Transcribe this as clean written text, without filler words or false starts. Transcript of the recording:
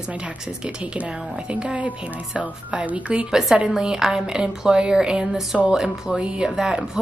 My taxes get taken out. I think I pay myself bi-weekly, but suddenly I'm an employer and the sole employee of that